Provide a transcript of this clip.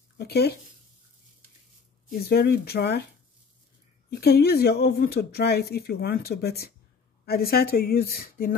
Okay, it's very dry. You can use your oven to dry it if you want to, but I decided to use the